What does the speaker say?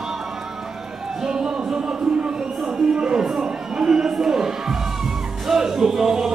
Je vois tout le monde comme ça, tout le monde comme ça. Manu, let's go. Hey.